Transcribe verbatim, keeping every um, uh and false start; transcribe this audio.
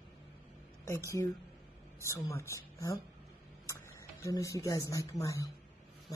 Thank you so much. Huh? I don't know if you guys like my.